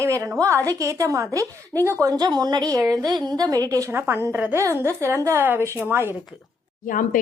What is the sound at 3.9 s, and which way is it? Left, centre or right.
A woman's voice, right.